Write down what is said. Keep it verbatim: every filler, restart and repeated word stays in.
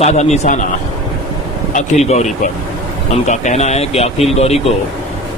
साधा निशाना अखिल गौरी पर। उनका कहना है कि अखिल गौरी को।